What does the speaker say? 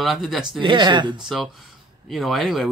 Not the destination. Yeah. And so, you know, anyway,